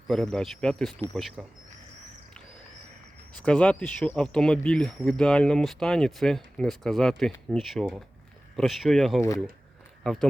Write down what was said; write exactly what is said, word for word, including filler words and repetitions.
Передач, п'ятиступочка. Сказати, що автомобіль в ідеальному стані, це не сказати нічого. Про що я говорю? Автомобіль